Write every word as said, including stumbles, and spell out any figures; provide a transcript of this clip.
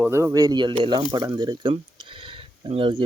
போது வேலிகள் எல்லாம் படர்ந்திருக்கும். எங்களுக்கு.